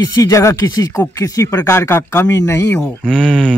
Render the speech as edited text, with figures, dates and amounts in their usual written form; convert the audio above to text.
किसी जगह किसी को किसी प्रकार का कमी नहीं हो।